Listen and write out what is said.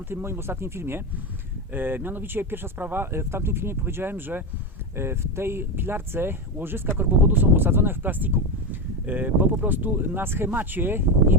Tym moim ostatnim filmie. Mianowicie pierwsza sprawa, w tamtym filmie powiedziałem, że w tej pilarce łożyska korbowodu są osadzone w plastiku, bo po prostu na schemacie nie